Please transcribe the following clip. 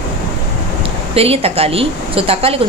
பெரிய தக்காளி. ஸோ தக்காளி கொஞ்சம்.